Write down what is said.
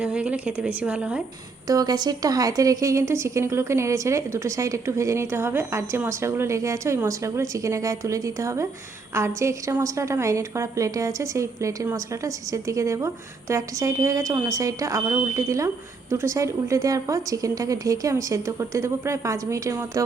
হয়ে গেলে খেতে বেশি ভালো হয়। তো গ্যাসেরটা হাইতে রেখেই কিন্তু চিকেনগুলোকে নেড়ে ছেড়ে দুটো সাইড একটু ভেজে নিতে হবে। আর যে মশলাগুলো লেগে আছে ওই মশলাগুলো চিকেনের গায়ে তুলে দিতে হবে। আর যে এক্সট্রা মশলাটা ম্যারিনেট করা প্লেটে আছে সেই প্লেটের মশলাটা শেষের দিকে দেবো। তো একটা সাইড হয়ে গেছে, অন্য সাইডটা আবারও উল্টে দিলাম। দুটো সাইড উল্টে দেওয়ার পর চিকেনটাকে ঢেকে আমি সেদ্ধ করতে দেবো প্রায় 5 মিনিটের মতো।